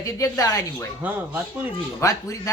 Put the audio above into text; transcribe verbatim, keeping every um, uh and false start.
એક દાડાની હોય. હા, વાત પૂરી થઈ. વાત પૂરી.